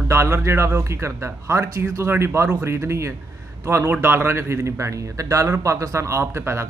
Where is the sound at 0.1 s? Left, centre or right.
Right.